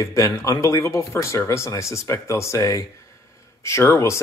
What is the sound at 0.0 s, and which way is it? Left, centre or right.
A man's voice, left.